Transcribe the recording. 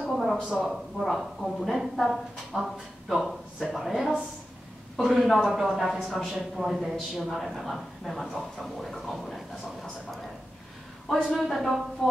Kommer också våra komponenter att då separeras på grund av att då där finns kanske polaritetsskillnader mellan då de olika komponenter som vi har separerat. Och i slutet då får